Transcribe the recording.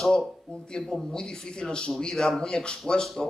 Un tiempo muy difícil en su vida, muy expuesto.